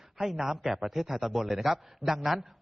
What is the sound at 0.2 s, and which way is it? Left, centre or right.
A man's voice, centre.